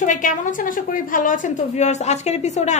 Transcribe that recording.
সবাই কেমন আছেন? আশা করি ভালো আছেন। তো ভিউয়ার্স, আজকের এপিসোডে